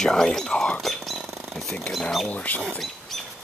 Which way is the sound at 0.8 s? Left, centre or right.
Centre.